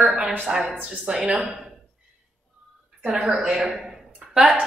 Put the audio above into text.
On your sides, just to let you know. It's gonna hurt later. But